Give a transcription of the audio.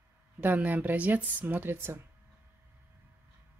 Данный образец смотрится.